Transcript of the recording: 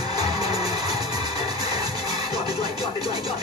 (no speech)